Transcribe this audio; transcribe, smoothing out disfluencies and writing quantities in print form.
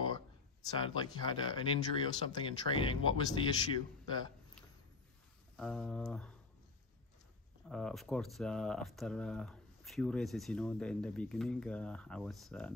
It sounded like you had an injury or something in training. What was the issue there? Of course, after a few races, in the beginning, I was